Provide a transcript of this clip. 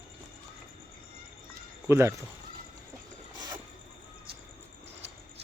કુદાડતો.